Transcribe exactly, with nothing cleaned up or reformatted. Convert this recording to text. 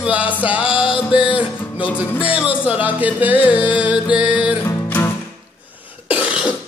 Vas a ver, no tenemos nada que perder.